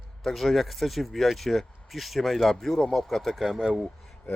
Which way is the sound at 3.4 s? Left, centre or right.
Centre.